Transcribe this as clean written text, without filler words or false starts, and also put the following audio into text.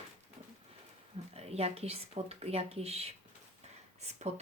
Jakieś spotkanie.